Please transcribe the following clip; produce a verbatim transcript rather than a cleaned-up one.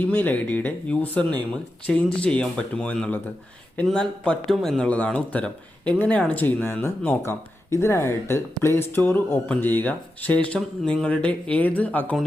Gmail I ഡിയുടെ user name change ചെയ്യാൻ പറ്റുമോ എന്നുള്ളത്. എന്നാൽ പറ്റും എന്നുള്ളതാണ് ഉത്തരം. എങ്ങനെയാണ് ചെയ്യുന്നതെന്ന് നോക്കാം. ഇതിനായിട്ട് play store open ചെയ്യുക. ശേഷം നിങ്ങളുടെ ഏത് അക്കൗണ്ട്.